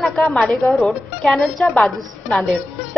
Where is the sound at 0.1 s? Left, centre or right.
Centre.